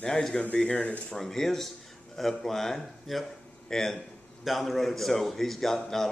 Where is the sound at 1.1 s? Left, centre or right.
Centre.